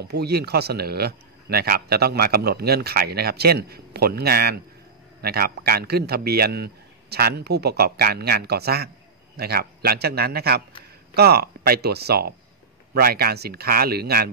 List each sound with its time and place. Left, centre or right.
0.0 s a man's voice: right